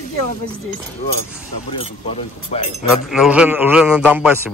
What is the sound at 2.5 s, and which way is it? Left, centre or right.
Speech, centre.